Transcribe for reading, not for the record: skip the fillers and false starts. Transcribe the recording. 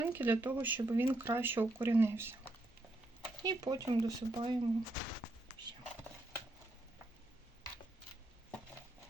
Для того, щоб він краще укорінився. І потім досипаємо ще.